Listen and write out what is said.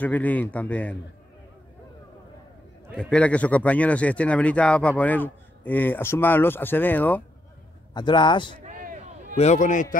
Tribilín también. Espera que sus compañeros estén habilitados para poder sumarlos. Acevedo. Atrás. Cuidado con esta.